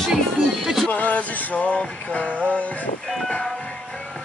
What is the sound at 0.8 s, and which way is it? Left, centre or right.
Music, left.